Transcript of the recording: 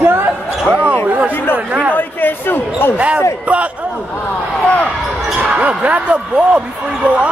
Bro, you know he can't shoot. Oh, shit. Yo, grab the ball before you go up.